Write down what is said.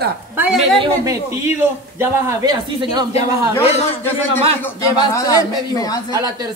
Vaya, me dijo metido, ya vas a ver, así señor, ya vas a ver. Yo soy mamá, llevas tres, me dijo. A la tercera.